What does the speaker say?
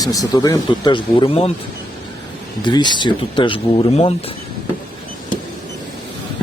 81, тут теж був ремонт. 200, тут теж був ремонт.